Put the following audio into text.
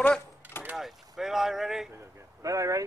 Order. Okay. Belay ready? Belay ready.